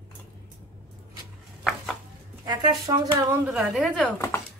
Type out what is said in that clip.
একার সংসার বন্ধুরা, দেখেছো?